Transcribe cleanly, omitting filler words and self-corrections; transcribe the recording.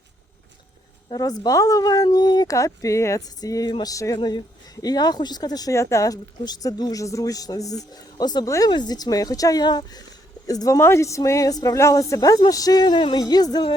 Розбаловані капець цією машиною. І я хочу сказати, що я теж, тому що це дуже зручно, особливо з дітьми. Хоча я з двома дітьми справлялася без машини, ми їздили.